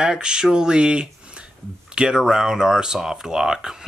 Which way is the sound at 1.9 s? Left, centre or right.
Right.